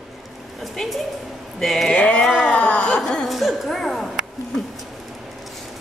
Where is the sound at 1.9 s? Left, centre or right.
Left.